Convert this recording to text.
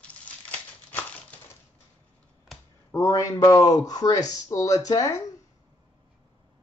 Rainbow Chris Letang.